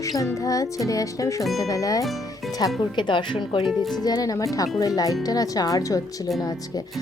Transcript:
সন্ধ্যা চলে আসলাম সন্ধ্যাবেলায় ঠাকুরকে দর্শন করিয়ে দিচ্ছি। জানেন আমার ঠাকুরের লাইটটা না চার্জ হচ্ছিল না আজকে।